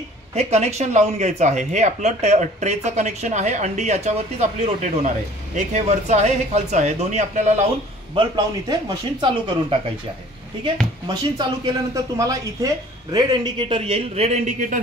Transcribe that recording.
हे connection लावून घ्यायचं आहे. हे आपलं ट्रेचं कनेक्शन आहे. अंडी याच्यावरतीच आपली रोटेट होणार आहे. एक हे वरचं आहे, हे खालचं आहे, दोन्ही आपल्याला लावून बल्ब लावून इथे मशीन चालू करून टाकायची आहे. ठीक आहे. मशीन चालू केल्यानंतर तुम्हाला इथे रेड इंडिकेटर येईल. Red indicator.